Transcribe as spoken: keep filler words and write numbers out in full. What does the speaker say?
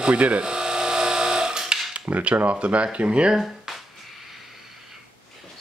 We did it. I'm gonna turn off the vacuum here.